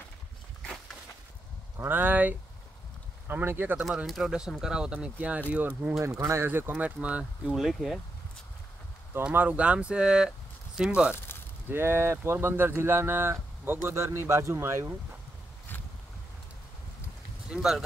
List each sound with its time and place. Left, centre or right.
1.8 s speech: right
4.0 s speech: centre
5.9 s speech: right
6.4 s speech: right
7.0 s speech: centre
7.5 s speech: centre
9.3 s speech: right
11.7 s speech: right
17.5 s speech: centre